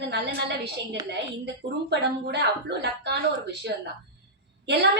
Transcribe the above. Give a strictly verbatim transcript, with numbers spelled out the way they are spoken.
நல்ல நல்ல விஷயங்கள்ல இந்த குறும்படம் கூட அவ்வளோ லக்கான ஒரு விஷயம் தான். எல்லாமே.